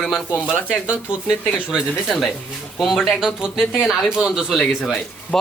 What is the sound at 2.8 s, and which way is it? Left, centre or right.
Speech, centre.